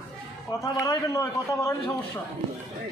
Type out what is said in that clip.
কথা বাড়াইবেন নয়, কথা বাড়াইলে সমস্যা।